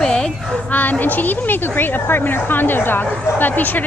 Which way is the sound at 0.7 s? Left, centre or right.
Left.